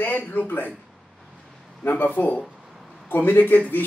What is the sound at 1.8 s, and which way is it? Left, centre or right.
A man's voice, left.